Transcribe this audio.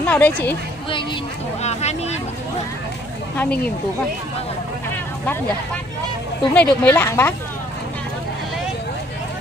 Nào đây chị? 10.000 20.000 một túm. 20.000 một túm à? Đắt nhỉ? Túm này được mấy lạng bác?